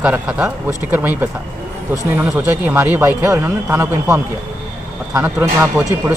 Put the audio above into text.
रखा था, वो स्टिकर वहीं पर था। तो उसने इन्होंने सोचा कि हमारी ये बाइक है और इन्होंने थाना को इन्फॉर्म किया और थाना तुरंत वहाँ पहुँची पुलिस।